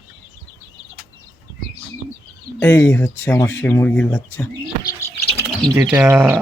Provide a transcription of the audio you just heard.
এই হচ্ছে আমার সেই মুরগির বাচ্চা, যেটা।